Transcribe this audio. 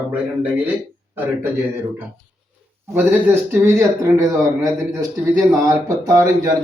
Complaint ഉണ്ടെങ്കിൽ return ചെയ്ത് തരും കേട്ടോ. അപ്പോൾ ഇതിന് ചെസ്റ്റ് വീതി എത്ര ഉണ്ടെന്ന് പറഞ്ഞാൽ ഇതിന് ചെസ്റ്റ് വീതി 46 ഇഞ്ചാണ്.